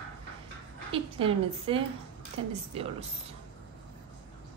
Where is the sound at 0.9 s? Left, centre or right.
Centre.